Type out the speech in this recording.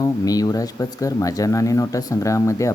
मी युवराज पचकर माझ्या नाणे नोटा संग्रहामध्ये.